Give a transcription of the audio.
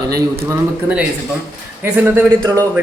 പിന്നെ യൂട്യൂബ് ഒന്നും വെക്കുന്നില്ല ഗൈസ്. ഇപ്പം ഗൈസ് ഇന്നത്തെ വീഡിയോ ഇത്രയുള്ളൂ.